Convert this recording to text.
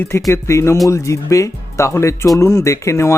থেকে তৃণমূল জিতবে? তাহলে চলুন দেখে নেওয়া।